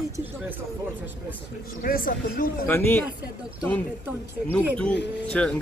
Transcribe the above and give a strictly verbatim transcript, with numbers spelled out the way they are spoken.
Shpresa, forca, shpresa. Shpresa, të lutem. Tani unë nuk du që.